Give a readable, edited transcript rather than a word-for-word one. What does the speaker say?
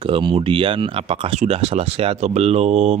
Kemudian apakah sudah selesai atau belum.